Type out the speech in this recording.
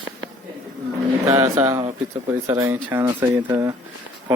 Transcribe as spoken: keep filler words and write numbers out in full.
इथं असा ऑफिसचा परिसर आहे, छान असं इथं.